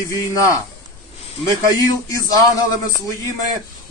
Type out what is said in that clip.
Війна. Михаїл із ангелами своїми.